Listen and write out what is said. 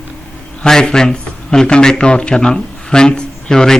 Hi friends, welcome back to our channel. Friends, ఎవరైతే